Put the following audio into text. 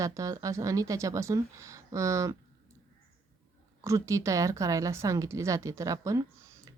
जातं असं आणि त्याच्यापासून कृती तयार करायला सांगितली जाते. तर आपण.